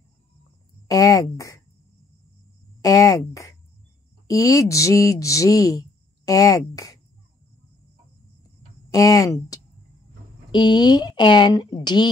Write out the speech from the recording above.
Egg, egg. E-G-G, egg. End. E-N-D.